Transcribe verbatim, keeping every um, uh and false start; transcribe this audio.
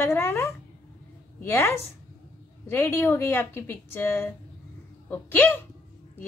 लग रहा है ना? यस, रेडी हो गई आपकी पिक्चर। ओके।